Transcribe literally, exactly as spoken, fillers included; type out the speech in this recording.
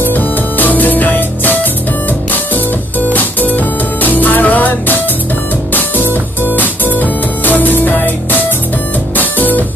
From the night. I run from the night.